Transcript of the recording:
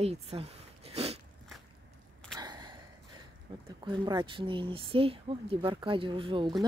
Боится. Вот такой мрачный Енисей. О, дебаркадер уже угнал.